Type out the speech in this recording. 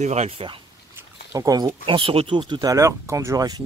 Devrait le faire. Donc on se retrouve tout à l'heure quand j'aurai fini.